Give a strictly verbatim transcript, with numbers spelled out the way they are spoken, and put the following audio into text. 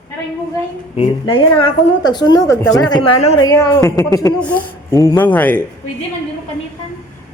Karang hugay. Hmm. Daya lang ako no, tagsunog. Agtawa na kay Manang raya ang sunog oh. Umang hay. Pwede man dito kanitan.